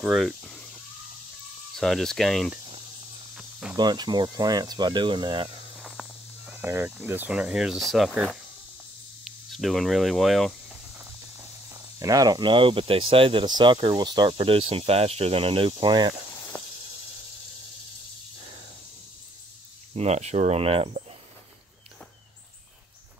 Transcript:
Root. So I just gained a bunch more plants by doing that. There, this one right here is a sucker. It's doing really well. And I don't know, but they say that a sucker will start producing faster than a new plant. I'm not sure on that, but.